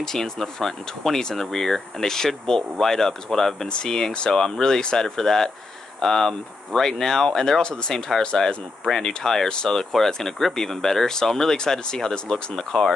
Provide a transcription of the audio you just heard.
19s in the front and 20s in the rear, and they should bolt right up is what I've been seeing, so I'm really excited for that. Right now, and they're also the same tire size and brand new tires, so the Cordite's going to grip even better, so I'm really excited to see how this looks in the car.